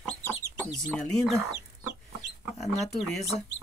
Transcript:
Coisinha linda. A natureza.